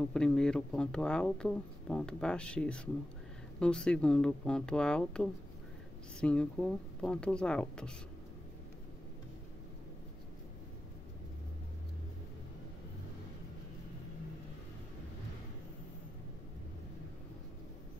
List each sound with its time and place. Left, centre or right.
0.0 s speech: centre